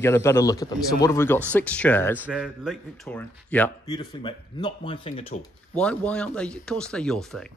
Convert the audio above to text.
Get a better look at them. So what have we got? 6 chairs. They're late Victorian. Yeah. Beautifully made. Not my thing at all. Why aren't they? Of course they're your thing.